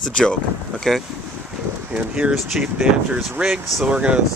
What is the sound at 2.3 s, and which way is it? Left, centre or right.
Speech, centre.